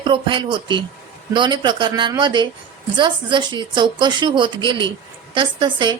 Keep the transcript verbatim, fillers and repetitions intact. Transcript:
Profile होती. दोन्ही प्रकरणांमध्ये जसजशी चौकशी होत गेली तसतसे.